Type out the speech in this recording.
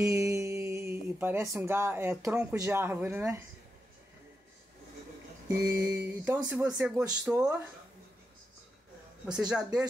E parece um tronco de árvore, né? E, então, se você gostou, você já deixa.